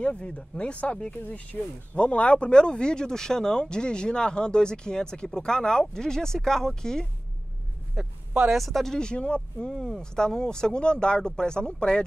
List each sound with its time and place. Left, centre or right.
0.0 s speech: left
1.1 s speech: left; by 7.1 s centre
8.5 s speech: centre
9.7 s speech: centre